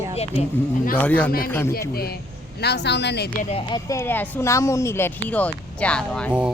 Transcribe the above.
ပြက်တယ်။ ဒါတွေကနှုတ်ခမ်းတွေကျိုးတယ်။ နောက်ဆောင်းနေပြက်တယ်။အဲတဲ့တဲ့ဆူနာမုန်နီလည်းထီးတော့ကျသွားတယ်။ ဩ။